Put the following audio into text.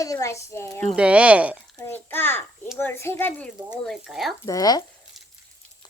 맛이에요. 네. 그러니까 이걸 세 가지를 먹어볼까요? 네.